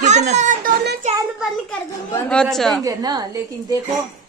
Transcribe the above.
कितना दोनों चैनल बंद कर देंगे। बंद कर देंगे ना, लेकिन देखो।